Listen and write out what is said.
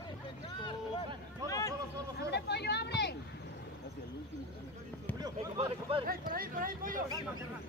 ¡Abre, pollo, abre! Hacia el último. Compadre, compadre. Por ahí, pollo.